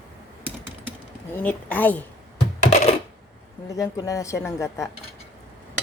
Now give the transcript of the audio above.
Mainit ay. Nilagyan ko na siya ng gata.